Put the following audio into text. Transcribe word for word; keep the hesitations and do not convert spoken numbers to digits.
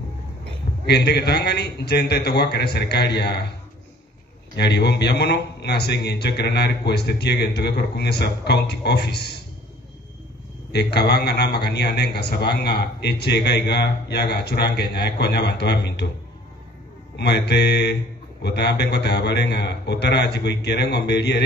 Gente getang'ani nche ntete gwakera serikali ya Nyaribo mbuya mono ng'ase eng'encho ekero na requestetie egento gekorokwa ng'a sub county office ekaba ng'a namagani ane ngasaba ng'a eche iga iga yagachura ngenya ekonya abanto baminto. Omanyete botambe ngoteba bare ng'a otarachi goikera eng'ombe eria ere.